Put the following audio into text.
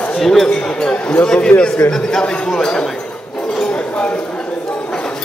Немецкий. Eu zâmbesc.